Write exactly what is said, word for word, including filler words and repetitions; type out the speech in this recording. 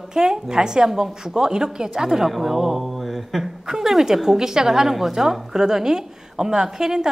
네. 다시 한번 국어 이렇게 짜더라고요. 네. 어, 예. 큰 그림을 이제 보기 시작을 네, 하는 거죠. 네. 그러더니 엄마 캐린다.